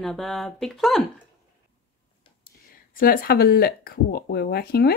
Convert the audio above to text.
Another big plant. So let's have a look what we're working with.